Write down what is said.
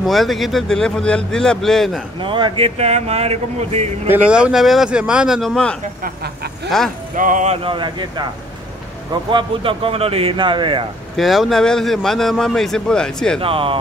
Mujer te quita el teléfono, di la plena. No, aquí está, madre, ¿cómo si? Te lo da una vez a la semana nomás. ¿Ah? No, no, aquí está. Cocoa.com, el original, vea. Te da una vez a la semana nomás, me dicen por ahí, ¿cierto? No.